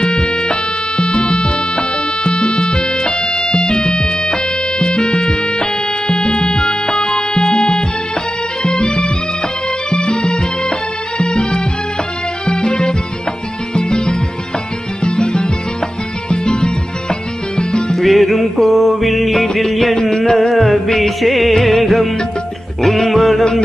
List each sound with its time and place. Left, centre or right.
0.0 s music: left
17.9 s music: centre